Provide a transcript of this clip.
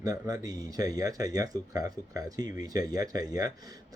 naradī, jaya jaya sukhā sukhā jīvī, jaya jaya